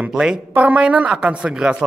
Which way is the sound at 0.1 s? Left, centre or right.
Centre.